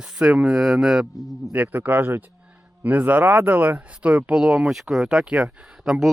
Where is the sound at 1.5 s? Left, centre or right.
Right.